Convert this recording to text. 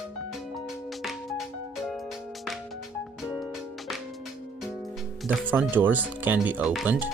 The front doors can be opened.